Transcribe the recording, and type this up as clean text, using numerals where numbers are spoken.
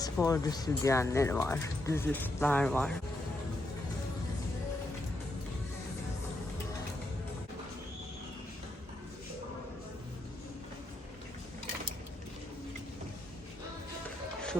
Sporcu sütyenleri var. Düz üstler var. Şu